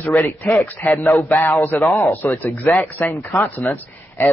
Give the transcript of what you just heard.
Masoretic text had no vowels at all, so it's the exact same consonants as